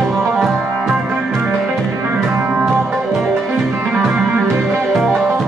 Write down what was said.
(no speech)